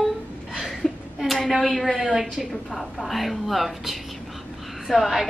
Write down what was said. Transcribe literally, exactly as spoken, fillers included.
And I know you really like chicken pot pie. I love chicken pot pie. So I